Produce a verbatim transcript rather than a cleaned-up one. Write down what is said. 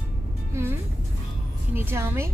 Hmm? Can you tell me?